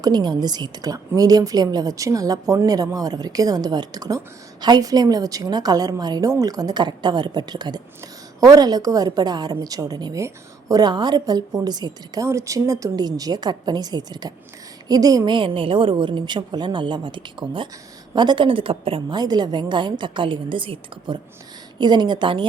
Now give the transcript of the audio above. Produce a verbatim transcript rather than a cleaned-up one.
நீங்கள் வந்து சேர்த்துக்கலாம். மீடியம் ஃப்ளேமில் வச்சு நல்லா பொன்னிறமாக வர வரைக்கும் இதை வந்து வறுத்துக்கணும். ஹை ஃப்ளேமில் வச்சிங்கன்னா கலர் மாறிடும், உங்களுக்கு வந்து கரெக்டாக வறுபட்டிருக்காது. ஓரளவுக்கு வறுபட ஆரம்பித்த உடனேவே ஒரு ஆறு பல் பூண்டு சேர்த்துருக்கேன். ஒரு சின்ன துண்டு இஞ்சியை கட் பண்ணி சேர்த்துருக்கேன். இதையுமே எண்ணெயில் ஒரு ஒரு நிமிஷம் போல் நல்லா வதக்கிக்கோங்க. வதக்கினதுக்கப்புறமா இதில் வெங்காயம் தக்காளி வந்து சேர்த்துக்க போகிறோம். இதை நீங்கள் தனியாக